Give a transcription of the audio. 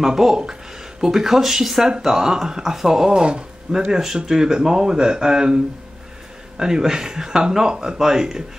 My book. But because she said that, I thought, oh, maybe I should do a bit more with it. Anyway, I'm not like,